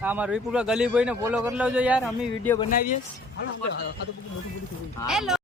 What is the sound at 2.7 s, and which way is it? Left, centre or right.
Speech, left.